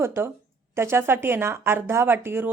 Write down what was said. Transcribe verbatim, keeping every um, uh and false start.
होतं. त्याच्यासाठी आहे ना अर्धा वाटी.